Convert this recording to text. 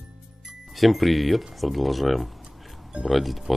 Всем привет! Продолжаем бродить по